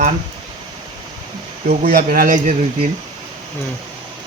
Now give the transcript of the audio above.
চৌকুইয়া পেনালাইছে 2-3।